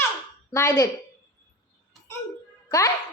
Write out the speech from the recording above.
नाही देत. काय?